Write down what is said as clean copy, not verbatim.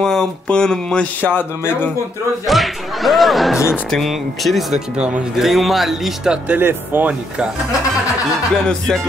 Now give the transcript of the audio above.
Um pano manchado no meio do... Um controle de ar-condicionado? Não! Gente, tem um... Tira isso daqui, pelo amor de Deus. Tem uma lista telefônica. Em pleno século.